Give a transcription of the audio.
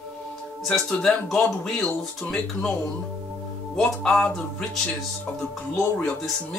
It says, to them God wills to make known what are the riches of the glory of this